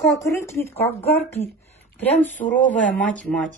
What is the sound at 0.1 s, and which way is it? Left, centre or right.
Speech, centre.